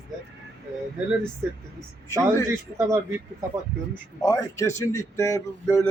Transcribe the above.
Neler hissettiniz? Daha önce hiç bu kadar büyük bir kabak görmüş müydünüz? Hayır, kesinlikle böyle.